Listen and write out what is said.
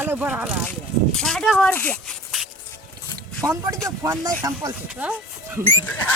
હાલે ભર, હાલે હાલે. 150 રૂપિયા. ફોન પડી ગયો, ફોન નહીં, સંપલ છે. હા.